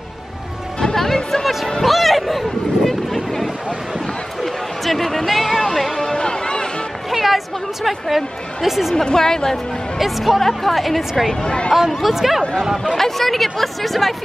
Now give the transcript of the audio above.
I'm having so much fun! Hey guys, welcome to my crib. This is where I live. It's called Epcot and it's great. Let's go. I'm starting to get blisters in my feet.